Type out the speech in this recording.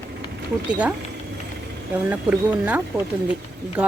పూర్తిగా ఏమన్నా పురుగు ఉన్నా పోతుంది.